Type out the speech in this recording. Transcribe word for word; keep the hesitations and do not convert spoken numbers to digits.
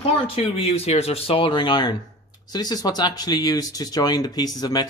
Important tool we use here is our soldering iron. So this is what's actually used to join the pieces of metal.